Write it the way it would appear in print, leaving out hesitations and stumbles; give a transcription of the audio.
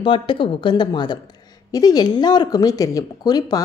வழிபாட்டுக்கு உகந்த மாதம். இது எல்லாருக்குமே தெரியும். குறிப்பாக